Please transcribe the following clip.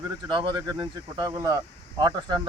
అభిరుచి డాబా దగ్గర నుంచి కుటాగుళ్ల ఆటో స్టాండ్.